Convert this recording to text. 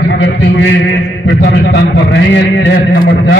करते हुए प्रथम स्थान पर रहे हैं। Chest number 4।